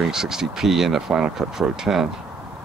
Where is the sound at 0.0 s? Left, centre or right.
Centre.